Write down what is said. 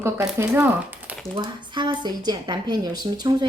것 같아서 그거 사왔어요. 이제 남편이 열심히 청소.